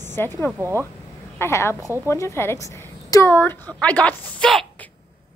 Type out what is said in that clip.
Second of all, I had a whole bunch of headaches. Third, I got sick!